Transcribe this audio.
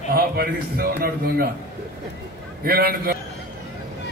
ఆ పరిస్థితిలో ఉన్నాడు దొంగ. ఇలాంటి.